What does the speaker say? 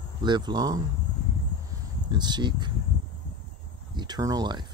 Live long and seek eternal life.